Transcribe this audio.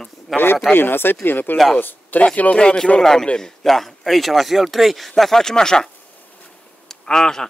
E plină, asta e plină, până jos. 3 kg fără probleme. Da, aici la fel 3, dar facem așa. Așa.